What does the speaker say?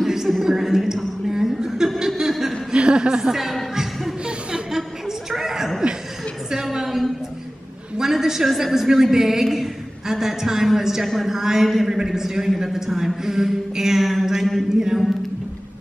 There's never any tall men. So it's true. So one of the shows that was really big at that time was Jekyll and Hyde. Everybody was doing it at the time. And I, you know,